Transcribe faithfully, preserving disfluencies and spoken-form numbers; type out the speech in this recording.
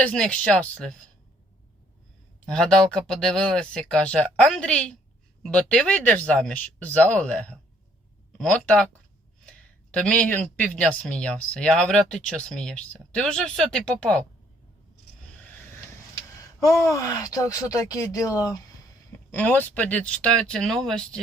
З них щаслив? Гадалка подивилась і каже: "Андрій, бо ти вийдеш заміж за Олега". Отак. То мій він півдня сміявся. Я говорю: "А ти чого смієшся? Ти вже все, ти попав". Ой, так що такі дела. Господи, читаю ці новості.